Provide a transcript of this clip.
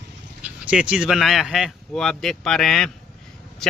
Chassis बनाया है, वो आप देख पा रहे हैं।